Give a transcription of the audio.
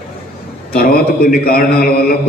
తర్వాత కొన్ని కారణాల వల్ల.